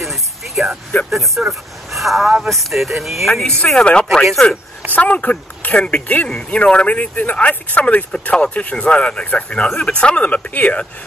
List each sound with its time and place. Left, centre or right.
0.0 s vehicle: centre
1.1 s speech: centre
3.4 s speech: centre